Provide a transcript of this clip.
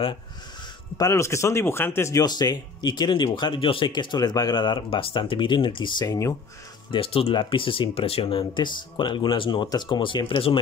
Para los que son dibujantes, yo sé, y quieren dibujar, yo sé que esto les va a agradar bastante. Miren el diseño de estos lápices impresionantes, con algunas notas, como siempre. Eso me